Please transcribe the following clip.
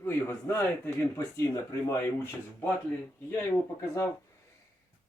Ви його знаєте, він постійно приймає участь в батлі. І я йому показав.